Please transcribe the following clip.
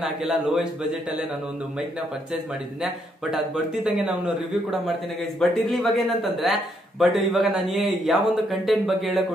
ಹಾಕಿಲ್ಲ, lowest budget ಅಲ್ಲೇ ನಾನು ಒಂದು ಮೈಕ್ ನ ಪರ್ಚೇಸ್ ಮಾಡಿದ್ದೀನಿ. ಬಟ್ ಅದು ಬರ್ತಿದ್ದಂಗೆ ನಾನು ರಿವ್ಯೂ ಕೂಡ ಮಾಡ್ತೀನಿ ಗೈಸ್. ಬಟ್ ಇರ್ಲಿ, ಇವಾಗ ಏನಂತಂದ್ರೆ, ಬಟ್ ಇವಾಗ ನಾನು ಯಾವ ಒಂದು ಕಂಟೆಂಟ್ ಬಗ್ಗೆ ಹೇಳಕ್.